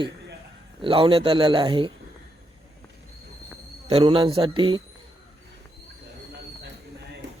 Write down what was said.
लावण्यात आलेला आहे तरुणांसाठी.